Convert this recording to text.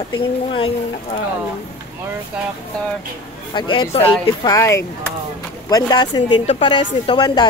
Tingin mo nga yung naka, ano. More character. Pag eto, 85. One dozen din to. Pares nito, one dozen.